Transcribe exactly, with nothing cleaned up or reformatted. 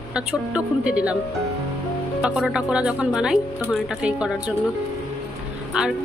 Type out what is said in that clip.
একটা ছোট্ট খুন্তি দিলাম, পাকোড়া টাকোড়া যখন বানাই তখন এটাকেই করার জন্য। আর।